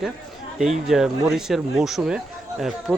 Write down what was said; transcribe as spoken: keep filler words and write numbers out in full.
এই যে মরিচের মৌসুমে।